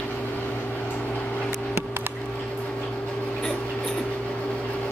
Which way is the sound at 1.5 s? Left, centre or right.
Right.